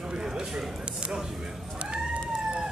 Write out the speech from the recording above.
This room, it's still humid.